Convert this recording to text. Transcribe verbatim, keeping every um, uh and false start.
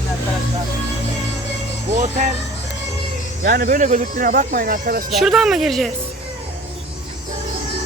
Arkadaşlar. Bu otel yani böyle gözüktüğüne bakmayın arkadaşlar. Şuradan mı gireceğiz?